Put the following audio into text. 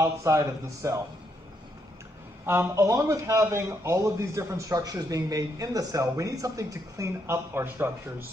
Outside of the cell. Along with having all of these different structures being made in the cell, we need something to clean up our structures.